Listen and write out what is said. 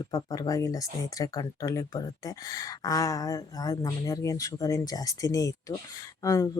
ಸ್ವಲ್ಪ ಪರವಾಗಿಲ್ಲ ಸ್ನೇಹಿತರೆ, ಕಂಟ್ರೋಲಿಗೆ ಬರುತ್ತೆ. ನಮ್ಮ ಮನೆಯವ್ರಿಗೇನು ಶುಗರ್ ಏನು ಜಾಸ್ತಿಯೇ ಇತ್ತು.